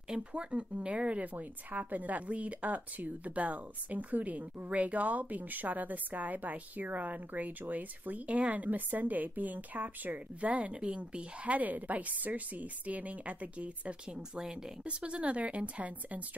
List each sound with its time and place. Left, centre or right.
0.1 s a woman's voice: right